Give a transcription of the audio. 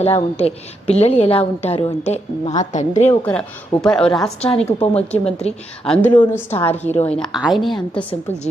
ఎలా ఉంటే పిల్లలు ఎలా ఉంటారు అంటే, మా తండ్రే ఒక రాష్ట్రానికి ఉప ముఖ్యమంత్రి, అందులోనూ స్టార్ హీరో అయిన ఆయనే అంత సింపుల్.